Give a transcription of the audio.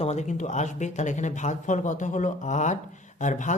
তোমাদের কিন্তু আসবে। তাহলে এখানে ভাগফল কত হলো? 8, আর ভাগ